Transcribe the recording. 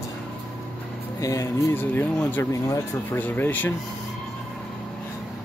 And these are the only ones that are being left for preservation.